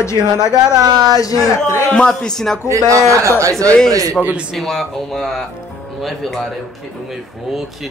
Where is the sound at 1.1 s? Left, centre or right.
Left.